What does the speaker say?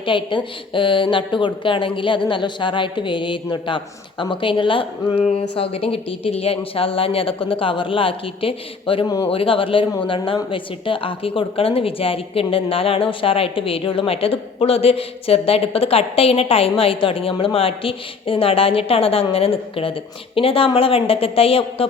ആയിട്ട് നട്ട് കൊടുക്കുകയാണെങ്കിൽ അത് നല്ല ഉഷാറായിട്ട് വരുമായിരുന്നു കേട്ടോ. നമുക്ക് അതിനുള്ള സൗകര്യം കിട്ടിയിട്ടില്ല. ഇൻഷാ അല്ലാ ഇനി അതൊക്കെ ഒന്ന് കവറിലാക്കിയിട്ട് ഒരു കവറിലൊരു മൂന്നെണ്ണം വെച്ചിട്ട് ആക്കി കൊടുക്കണമെന്ന് വിചാരിക്കുന്നുണ്ട്. എന്നാലാണ് ഉഷാറായിട്ട് വരുള്ളൂ. മറ്റേത് ഇപ്പോഴും അത് ചെറുതായിട്ട് ഇപ്പോൾ അത് കട്ട് ചെയ്യുന്ന ടൈമായി തുടങ്ങി. നമ്മൾ മാറ്റി നടാഞ്ഞിട്ടാണ് അത് അങ്ങനെ നിൽക്കുന്നത്. പിന്നെ അത് നമ്മളെ വെണ്ടക്കത്തൈ ഒക്കെ.